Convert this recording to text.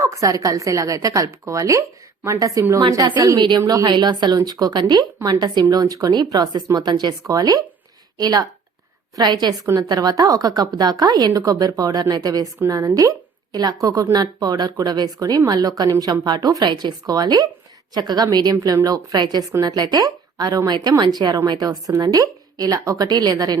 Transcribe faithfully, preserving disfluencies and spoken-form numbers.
ఒకసారి కలిసేలాగా అయితే కలుపుకోవాలి. మంట సిమ్లో మంట అసలు మీడియంలో హైలో అసలు ఉంచుకోకండి. మంట సిమ్లో ఉంచుకొని ప్రాసెస్ మొత్తం చేసుకోవాలి. ఇలా ఫ్రై చేసుకున్న తర్వాత ఒక కప్పు దాకా ఎండు కొబ్బరి పౌడర్ని అయితే వేసుకున్నానండి. ఇలా కోకోనట్ పౌడర్ కూడా వేసుకొని మళ్ళీ ఒక నిమిషం పాటు ఫ్రై చేసుకోవాలి. చక్కగా మీడియం ఫ్లేమ్లో ఫ్రై చేసుకున్నట్లయితే అరోమా అయితే మంచి అరోమా అయితే వస్తుందండి. ఇలా ఒకటి లేదా రెండు.